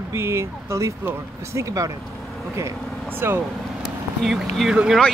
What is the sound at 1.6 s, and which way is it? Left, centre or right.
Speech, right.